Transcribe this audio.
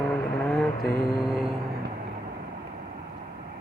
Natin.